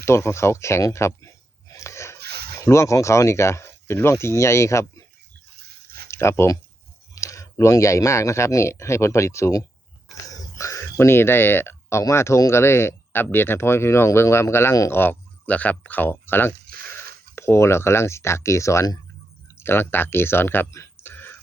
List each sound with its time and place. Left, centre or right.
0.0 s a sound: left
2.6 s speech: left
6.1 s speech: left